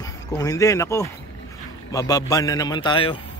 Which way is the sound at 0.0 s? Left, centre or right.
Centre.